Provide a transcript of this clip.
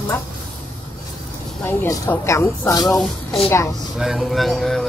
Mắp, bán vịt thổ cẩm, sò rôn, thân gần. Lan.